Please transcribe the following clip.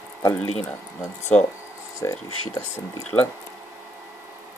Pallina, non so se riuscite a sentirla.